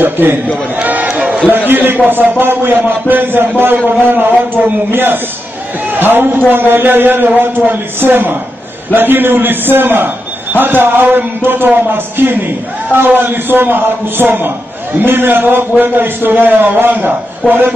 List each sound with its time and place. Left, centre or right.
0.0 s a man's voice: right
0.7 s run: right
1.5 s a man's voice: right